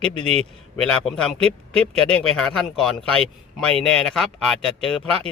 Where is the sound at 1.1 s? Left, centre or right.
Centre.